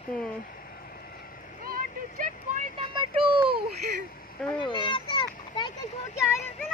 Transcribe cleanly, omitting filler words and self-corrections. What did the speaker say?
Go to checkpoint number 2. Cycle छोड़ के आ जाते।